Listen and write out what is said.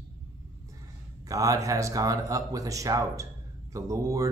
God has gone up with a shout, the Lord